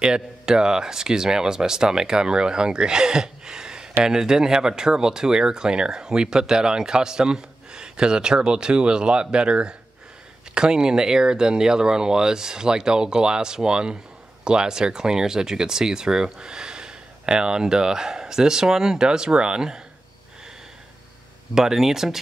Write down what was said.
It, excuse me, that was my stomach. I'm really hungry. And it didn't have a Turbo2 air cleaner. We put that on custom because the Turbo 2 was a lot better cleaning the air than the other one was, like the old glass one, glass air cleaners that you could see through. And this one does run, but it needs some